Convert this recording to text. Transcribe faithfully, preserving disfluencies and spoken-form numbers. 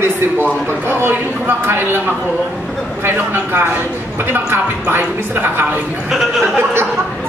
Mo ang pagkain. Oo, yung kumakain lang ako. Kain ako ng kain. Pati mga kapitbahay ko, minsan nakakain.